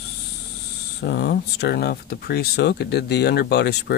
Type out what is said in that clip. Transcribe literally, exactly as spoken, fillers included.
So, starting off with the pre-soak, I did the underbody spray.